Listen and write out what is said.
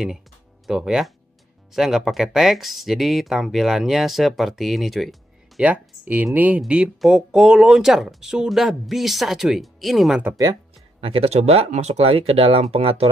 Ini tuh ya. Saya nggak pakai teks, jadi tampilannya seperti ini cuy. Ya, ini di Poco Launcher sudah bisa cuy. Ini mantap ya. Nah, kita coba masuk lagi ke dalam pengaturan.